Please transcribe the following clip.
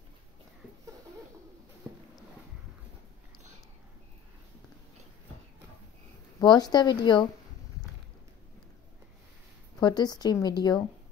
Watch the video, PhotoStream video.